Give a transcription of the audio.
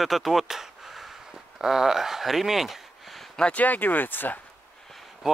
Этот вот ремень натягивается.